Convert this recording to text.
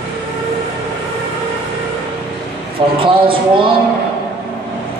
From Class 1,